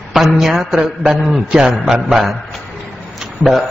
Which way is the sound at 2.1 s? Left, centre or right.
Centre.